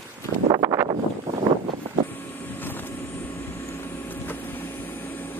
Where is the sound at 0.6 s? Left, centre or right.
Right.